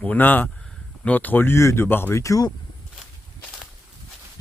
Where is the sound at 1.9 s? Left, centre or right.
Left.